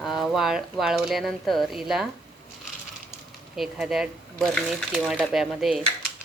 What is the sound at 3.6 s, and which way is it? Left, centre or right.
Speech, centre.